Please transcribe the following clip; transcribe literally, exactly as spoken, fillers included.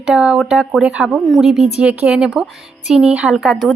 এটা ওটা করে খাবো, মুড়ি ভিজিয়ে খেয়ে নেব, চিনি হালকা দুধ।